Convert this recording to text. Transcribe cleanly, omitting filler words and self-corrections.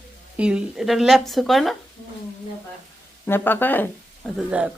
এটা ল্যাপসে কয় না, নেপা কয়। আচ্ছা যাক।